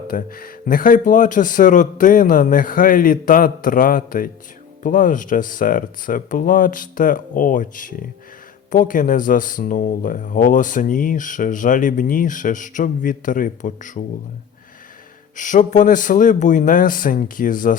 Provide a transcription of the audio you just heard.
Нехай плаче сиротина, нехай літа тратить. Плач же, серце, плачте очі, поки не заснули, голосніше, жалібніше, щоб вітри почули. Щоб понесли буйнесенькі за.